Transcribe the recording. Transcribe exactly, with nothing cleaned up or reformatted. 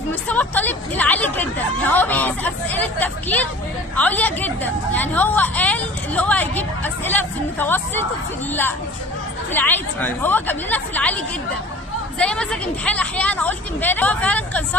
مستوى الطالب العالي جدا، يعني هو بيقيس أسئلة تفكير عليا جدا، يعني هو قال اللي هو هيجيب أسئلة في المتوسط وفي ال- في العادي. أيوة. هو جاب لنا في العالي جدا، زي مثلا امتحان الاحياء أنا قلت امبارح هو فعلا كان.